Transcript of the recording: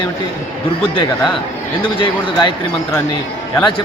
ఏమిటి? దుర్బుద్ధే కదా. ఎందుకు చేయకూడదు గాయత్రి మంత్రాన్ని? ఎలా?